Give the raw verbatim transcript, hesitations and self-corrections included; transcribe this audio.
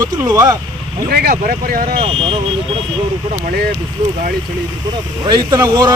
ಗೊತ್ತಿಲ್ವಾ? ಅಂದ್ರೆ ಈಗ ಬರ ಪರಿಹಾರ ಬರೋವರೆಗೂ ಕೂಡ, ಸಿಗೋರು ಕೂಡ, ಮಳೆ, ಬಿಸಿಲು, ಗಾಳಿ, ಚಳಿ ಇದ್ರು ಕೂಡ ರೈತನ ಹೋರಾಟ.